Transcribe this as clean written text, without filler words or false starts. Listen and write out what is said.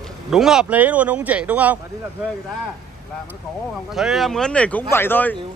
Đúng hợp lý luôn đúng không chị, đúng không? Mà đi là thuê người ta làm nó khổ không có. Thuê mướn thì cũng vậy thôi.